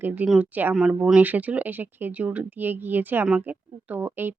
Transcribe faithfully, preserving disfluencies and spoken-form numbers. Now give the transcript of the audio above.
দিন হচ্ছে আমার বোন এসেছিলো, এসে খেজুর দিয়ে গিয়েছে আমাকে। তো এই।